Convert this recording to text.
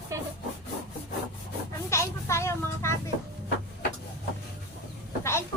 Kain po tayo, mga kabi. Kain po.